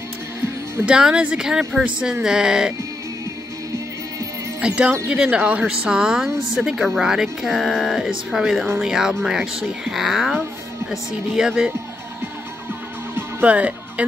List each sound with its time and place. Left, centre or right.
0.8 s speech: centre
4.6 s speech: centre
13.1 s music: right